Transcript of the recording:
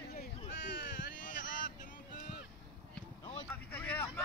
Allez, Raph, demande-le. Non, vite ailleurs.